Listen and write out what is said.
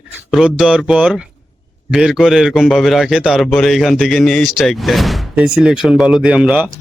রোদ দেওয়ার পর বের করে এরকম ভাবে রাখে, তারপরে এখান থেকে নিয়ে স্ট্রাইক দেয়। এই সিলেকশন বালু দিয়ে আমরা।